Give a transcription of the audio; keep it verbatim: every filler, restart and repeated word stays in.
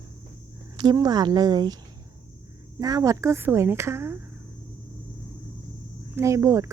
ยิ้มหวานเลย หน้าวัดก็สวยนะคะ ในโบสถ์